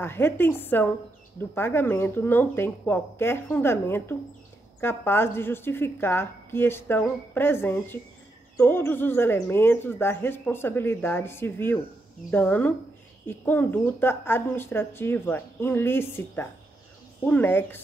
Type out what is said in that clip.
A retenção do pagamento não tem qualquer fundamento capaz de justificar que estão presentes todos os elementos da responsabilidade civil, dano e conduta administrativa ilícita, o nexo.